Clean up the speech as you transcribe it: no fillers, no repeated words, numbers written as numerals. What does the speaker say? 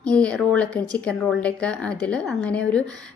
ഈ റോളൊക്കെ ചിക്കൻ റോളിന്റെയൊക്കെ അതിൽ അങ്ങനെ ഒരു.